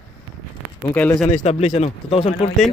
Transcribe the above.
Kung kailan siya na-establish, ano? 2014?